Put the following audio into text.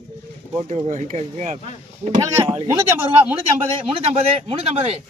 போட்டு. கேளுங்க. 350 ரூபா, 350, 350, 350.